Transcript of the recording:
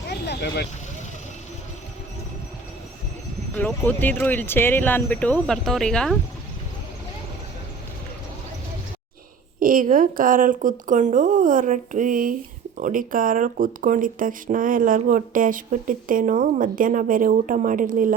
ಅಲ್ಲೋ ಕೂತಿದ್ರು, ಇಲ್ಲಿ ಚೇರಿಲ್ಲ ಅಂದ್ಬಿಟ್ಟು ಬರ್ತವ್ರೀಗ. ಈಗ ಕಾರಲ್ಲಿ ಕೂತ್ಕೊಂಡು ಹೊರಟ್ವಿ. ನೋಡಿ, ಕಾರಲ್ಲಿ ಕೂತ್ಕೊಂಡಿದ್ದ ತಕ್ಷಣ ಎಲ್ಲರಿಗೂ ಹೊಟ್ಟೆ ಹಸ್ಬಿಟ್ಟಿತ್ತೇನೋ, ಮಧ್ಯಾಹ್ನ ಬೇರೆ ಊಟ ಮಾಡಿರಲಿಲ್ಲ.